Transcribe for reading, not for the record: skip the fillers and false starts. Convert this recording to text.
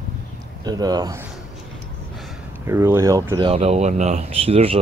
It really helped it out. Oh, and see, there's